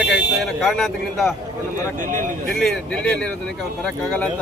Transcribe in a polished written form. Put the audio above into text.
ಏನೋ ಕಾರಣಾಂತರಗಳಿಂದ ಡೆಲ್ಲಿಯಲ್ಲಿರೋದಕ್ಕೆ ಅವ್ರು ಬರೋಕ್ಕಾಗಲ್ಲ ಅಂತ.